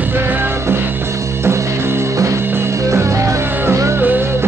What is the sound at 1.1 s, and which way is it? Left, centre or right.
Music, right.